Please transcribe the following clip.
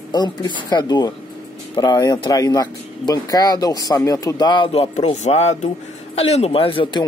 amplificador para entrar aí na bancada, orçamento dado, aprovado. Além do mais, eu tenho